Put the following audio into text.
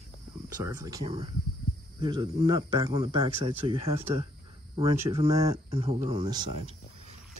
I'm sorry for the camera. There's a nut back on the back side, so you have to wrench it from that and hold it on this side.